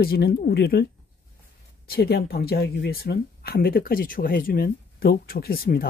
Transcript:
터지는 우려를 최대한 방지하기 위해서는 한 매듭까지 추가해주면 더욱 좋겠습니다.